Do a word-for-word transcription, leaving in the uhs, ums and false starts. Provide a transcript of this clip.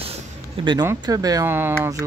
Et bien donc, ben, on, je